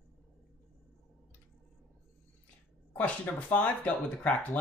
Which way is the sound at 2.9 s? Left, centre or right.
Left.